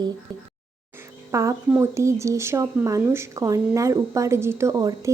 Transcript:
পাপমতি যে সব মানুষ কন্যার উপার্জিত অর্থে।